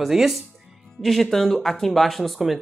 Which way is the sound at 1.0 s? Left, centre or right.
Centre.